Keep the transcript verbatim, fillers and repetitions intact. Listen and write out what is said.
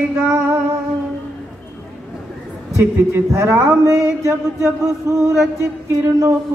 क्षितिज धरा में जब जब सूरज किरणों।